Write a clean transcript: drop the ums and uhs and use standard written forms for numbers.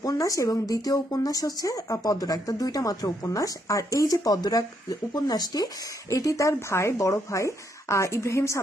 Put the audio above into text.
উপন্যাস এবং দ্বিতীয় উপন্যাস হচ্ছে পদ্মরাগ। তো দুইটা মাত্র উপন্যাস। আর এই যে পদ্মরাগ উপন্যাসটি, এটি তার ভাই, বড় ভাই ইব্রাহিম।